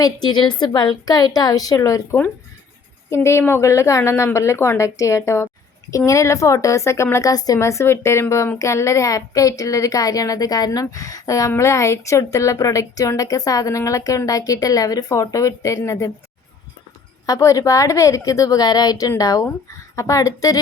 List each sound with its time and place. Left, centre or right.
0.0 s a woman's voice: left
3.1 s speech: left
7.6 s a child's voice: left
17.2 s a child's voice: left